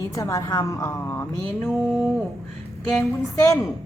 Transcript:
นี้จะมาทำเมนู แกงวุ้นเส้น